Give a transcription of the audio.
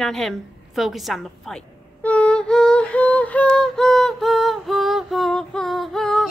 On him. Focus on the fight.